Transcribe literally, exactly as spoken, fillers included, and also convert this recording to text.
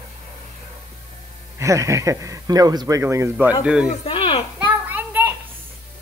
Noah's wiggling his butt, dude. How cool is that? No, and this.